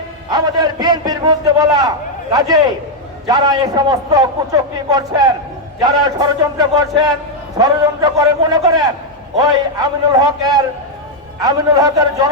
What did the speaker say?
আমাদের বিএনপির বিরুদ্ধে বলা। কাজেই যারা এ সমস্ত কুচক্রী করছেন, যারা ষড়যন্ত্র করছেন, ষড়যন্ত্র করে মনে করেন ওই আমিনুল হকের।